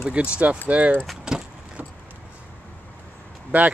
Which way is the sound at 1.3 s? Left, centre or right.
Centre.